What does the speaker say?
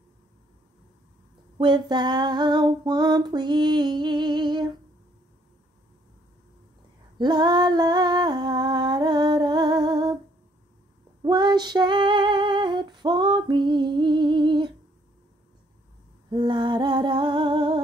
Without one plea. La la da da was shed for me. La da da.